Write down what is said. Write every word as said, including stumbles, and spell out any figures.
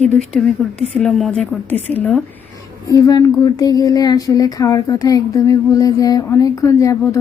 দুষ্টুমি করতেছিল, মজা করতেছিল। ইভান ঘুরতে গেলে আসলে খাওয়ার কথা একদমই ভুলে যায়। অনেকক্ষণ যাবত।